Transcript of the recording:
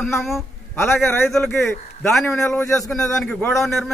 అలాగే రైతులకి ధాన్యం నిల్వ చేసుకునే దానికి గోడౌన్.